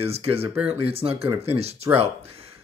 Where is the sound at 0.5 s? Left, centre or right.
Centre.